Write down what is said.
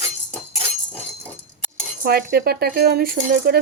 White পেপারটাকেও আমি সুন্দর করে।